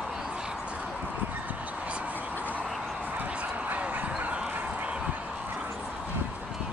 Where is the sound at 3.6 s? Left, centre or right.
Right.